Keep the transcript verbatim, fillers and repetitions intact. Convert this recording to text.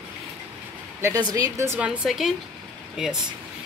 Let us read this once again. Yes.